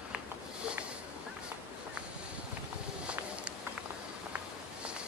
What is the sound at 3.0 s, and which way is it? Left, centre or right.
Insect, centre.